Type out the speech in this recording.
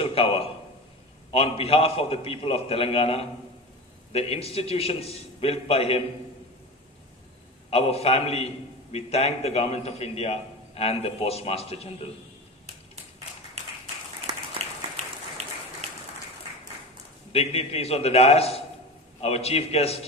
Cover. On behalf of the people of Telangana, the institutions built by him, our family, we thank the Government of India and the Postmaster General. Dignitaries on the dais, our chief guest,